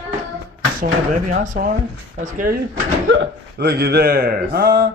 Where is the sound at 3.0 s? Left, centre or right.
Right.